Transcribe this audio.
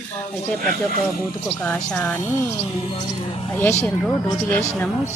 అయితే ప్రతి ఒక్క బూతుకు ఒక ఆశ అని వేసిండ్రు, డ్యూటీ చేసినాము.